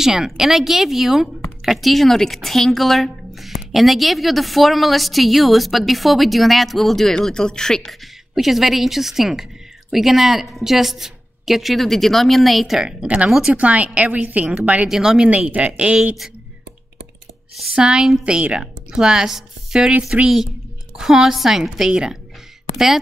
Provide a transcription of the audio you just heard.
And I gave you Cartesian or rectangular, and I gave you the formulas to use, but before we do that, we will do a little trick, which is very interesting. We're gonna just get rid of the denominator. I'm gonna multiply everything by the denominator. 8 sine theta plus 33 cosine theta. That